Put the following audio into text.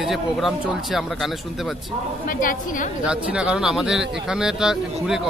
যে প্রোগ্রাম চলছে আমরা কানে শুনতে পাচ্ছি, যাচ্ছি না কারণ আমাদের এখানে একটা ঘুরে।